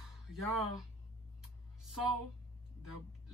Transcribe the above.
Y'all, so the